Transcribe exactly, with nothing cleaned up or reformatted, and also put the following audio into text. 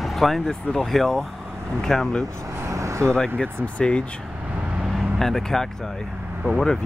I've climbed this little hill in Kamloops so that I can get some sage and a cacti. But what a view.